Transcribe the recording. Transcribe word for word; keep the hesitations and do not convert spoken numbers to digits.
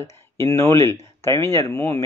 இந்நூலில் கவிஞர் மு.